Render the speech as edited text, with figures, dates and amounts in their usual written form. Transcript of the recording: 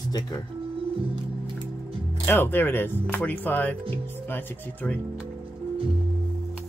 Sticker. Oh, there it is. 45, 963.